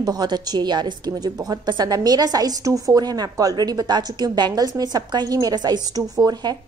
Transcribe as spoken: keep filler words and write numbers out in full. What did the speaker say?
बहुत अच्छी है यार इसकी, मुझे बहुत पसंद है। मेरा size to four है, मैं आपको ऑलरेडी बता चुकी हूँ। बैंगल्स में सबका ही मेरा size to four है।